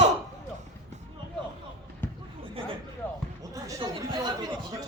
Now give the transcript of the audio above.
어떻게 진짜 우리 들어갈 때보다 더 잘.